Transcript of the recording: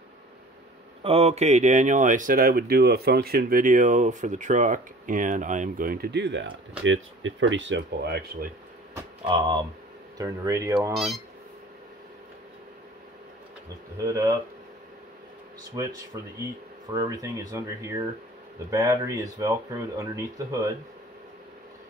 Okay, Daniel, I said I would do a function video for the truck, and I am going to do that. It's pretty simple, actually. Turn the radio on, lift the hood up, switch for the E for everything is under here. The battery is velcroed underneath the hood.